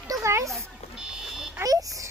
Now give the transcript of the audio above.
তো গাইস।